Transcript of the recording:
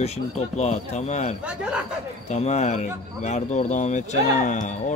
Şimdi topla Tamer. Tamer verdi orada Ahmetcan'a.